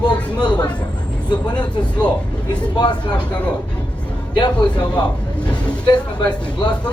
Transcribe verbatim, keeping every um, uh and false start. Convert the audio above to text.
Бог змилувався, зупинив це зло і спас наш народ. Дякую за увагу. Отець Небесний, благослови.